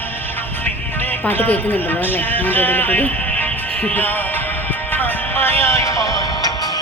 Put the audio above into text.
പാട്ട് കേൾക്കുന്നുണ്ടല്ലോ അല്ലേ? അതിന്റെ ഇടയിൽ കൂടി. നന്മയായി.